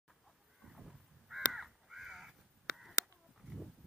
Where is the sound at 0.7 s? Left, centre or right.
Centre.